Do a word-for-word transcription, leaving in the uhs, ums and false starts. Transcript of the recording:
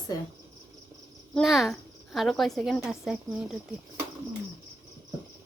না, আরো কয় সেকেন্ড আছে, এক মিনিট অব্দি।